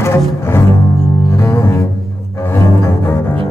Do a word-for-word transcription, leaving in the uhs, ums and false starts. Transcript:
(no speech)